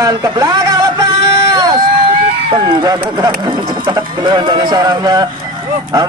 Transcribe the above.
Ke belakang lepas. Penjaga gawang cepat keluar dari sarangnya.